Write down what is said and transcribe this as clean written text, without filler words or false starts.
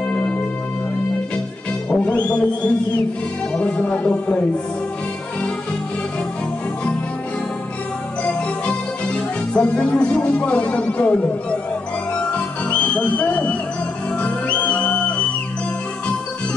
On reste dans l'exclusif, on reste dans la top place. Ça le fait toujours ou pas la Camcol? Ça le fait?